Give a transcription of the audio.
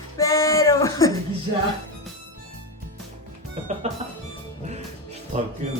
메롱. Sakın.